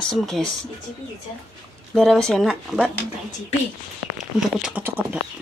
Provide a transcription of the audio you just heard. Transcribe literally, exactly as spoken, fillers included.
Asem, guys. Icipi jajal. Bara wis enak, Mbak. Tak icipi. Untuk cekot-cekot, Mbak.